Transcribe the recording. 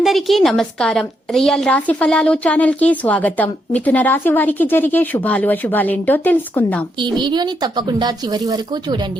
అందరికీ నమస్కారం. రియల్ రాశి ఫలాలు ఛానల్ కి స్వాగతం. మిథున రాశి వారికి జరిగే శుభాలు అశుభాలేంటో తెలుసుకుందాం. ఈ వీడియోని తప్పకుండా చివరి వరకు చూడండి.